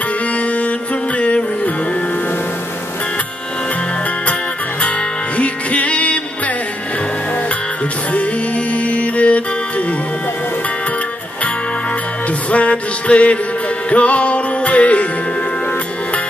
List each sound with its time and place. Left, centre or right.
1.1 s music: left
5.4 s music: left
8.7 s music: left
12.4 s music: left